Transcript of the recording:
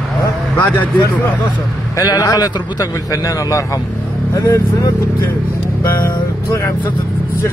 بعد قد إيه توفى؟ 2011. إيه العلاقة اللي تربطك بالفنان الله يرحمه؟ أنا الفنان كنت بتفرج على مسلسل الشيخ.